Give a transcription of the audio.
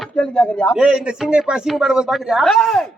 கேள்வி கேக்குறியா? ஏய், இந்த சிங்க இப்ப அசிங்க பாடும்போது பாக்குறியா? ஏய்.